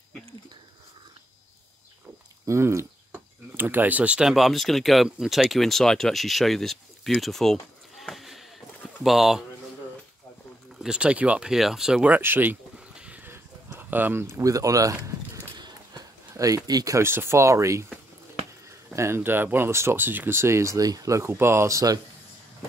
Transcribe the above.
Okay, so stand by. I'm just going to go and take you inside to actually show you this beautiful bar. Just take you up here. So we're actually on a eco safari, and one of the stops, as you can see, is the local bar. So.